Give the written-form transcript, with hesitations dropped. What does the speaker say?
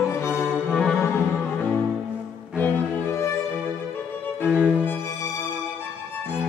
(no speech)